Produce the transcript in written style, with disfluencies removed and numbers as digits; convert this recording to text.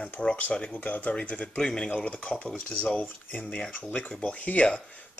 peroxide, it will go a very vivid blue, meaning a lot of the copper was dissolved in the actual liquid. Well, here,